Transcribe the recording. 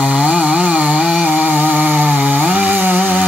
(no speech)